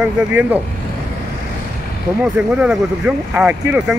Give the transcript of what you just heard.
Están ustedes viendo cómo se encuentra la construcción. Aquí lo están.